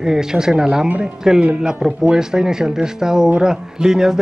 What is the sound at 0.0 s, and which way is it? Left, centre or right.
Speech, centre.